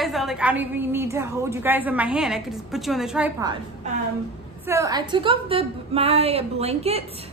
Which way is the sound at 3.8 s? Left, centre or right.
Right.